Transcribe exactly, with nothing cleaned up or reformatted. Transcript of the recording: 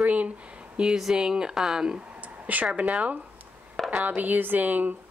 Green using um, Charbonnel, and I'll be using